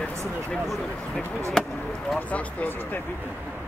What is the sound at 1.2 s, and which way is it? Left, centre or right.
Speech, right.